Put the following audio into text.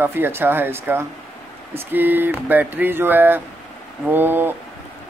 काफ़ी अच्छा है इसका। इसकी बैटरी जो है वो।